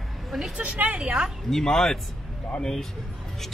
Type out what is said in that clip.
Und nicht zu schnell, ja? Niemals. Gar nicht.